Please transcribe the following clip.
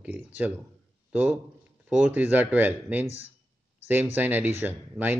Okay, ચલો, તો 4 3 are 12 means same sign addition. Minus.